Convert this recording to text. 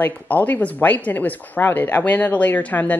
Aldi was wiped and it was crowded. I went at a later time than